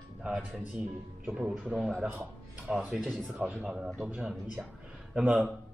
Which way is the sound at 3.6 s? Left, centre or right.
Centre.